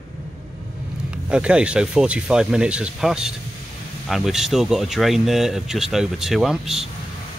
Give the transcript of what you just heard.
Okay, so 45 minutes has passed and we've still got a drain there of just over 2 amps.